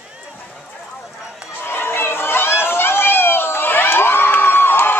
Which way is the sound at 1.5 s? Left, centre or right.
Left.